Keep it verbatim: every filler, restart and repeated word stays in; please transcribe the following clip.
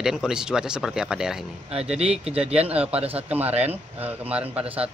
Dan kondisi cuaca seperti apa daerah ini? Uh, jadi kejadian uh, pada saat kemarin, uh, kemarin pada saat